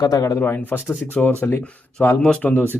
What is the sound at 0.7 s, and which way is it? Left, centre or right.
Speech, left.